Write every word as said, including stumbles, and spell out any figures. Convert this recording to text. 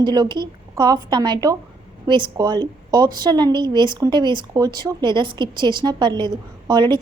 ఇందులోకి ఒక half tomato వేసుకోవాలి. ఆప్షనల్ అండి, వేసుకుంటే వేసుకోవచ్చు, లేదా స్కిప్ చేసినా పర్లేదు. ఆల్రెడీ.